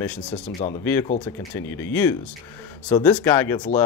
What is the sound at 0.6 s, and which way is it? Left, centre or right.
Speech, centre.